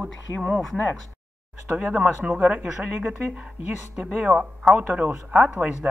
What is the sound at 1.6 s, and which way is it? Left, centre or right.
Speech, right.